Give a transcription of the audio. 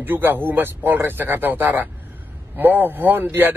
Juga Humas Polres Jakarta Utara, mohon dia.